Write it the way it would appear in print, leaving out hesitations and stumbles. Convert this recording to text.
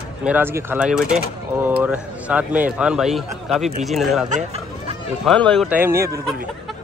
मेराज की खाला के बेटे, और साथ में इरफान भाई काफ़ी बिजी नज़र आते हैं। इरफान भाई को टाइम नहीं है बिल्कुल भी।